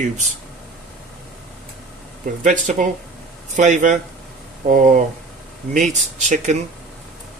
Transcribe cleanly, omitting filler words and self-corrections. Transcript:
Cubes with vegetable flavour or meat, chicken.